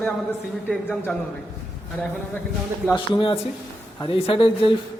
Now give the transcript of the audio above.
আমাদের CBT exam চালু হবে। আর এখন আমরা কিন্তু আমাদের ক্লাসরুমে আছি। আর এই সাইডে যেই